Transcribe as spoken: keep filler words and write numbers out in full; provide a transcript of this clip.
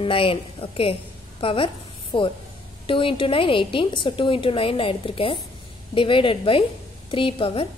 Nine, okay, power four. Two into nine eighteen. So two into nine நான் எடுத்திருக்கேன், divided by three power.